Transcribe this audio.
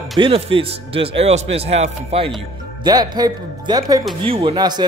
Benefits does Errol Spence have from fighting you? That pay-per-view will not sell.